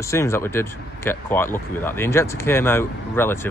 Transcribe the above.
It seems that we did get quite lucky with that. The injector came out relatively